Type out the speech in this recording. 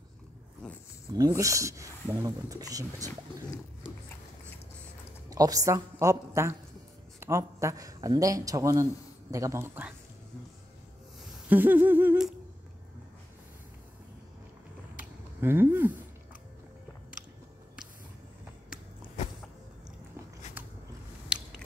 이거 씨, 먹는 건 또 귀신같이. 없어. 없다. 없다. 안 돼. 저거는 내가 먹을 거야.